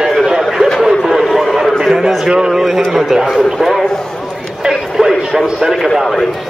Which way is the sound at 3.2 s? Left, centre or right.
Centre.